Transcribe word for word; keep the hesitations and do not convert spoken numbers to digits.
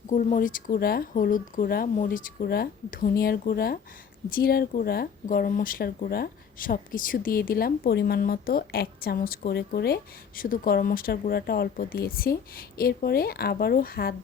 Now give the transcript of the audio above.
গোলমরিচ গুঁড়া, হলুদ গুঁড়া, মরিচ গুঁড়া, ধনিয়ার গুঁড়া, জিরার গুঁড়া, গরম মশলার গুঁড়া সব কিছু দিয়ে দিলাম পরিমাণ মতো এক চামচ করে করে। শুধু গরম মশলার গুঁড়াটা অল্প দিয়েছি। এরপরে আবারও হাত।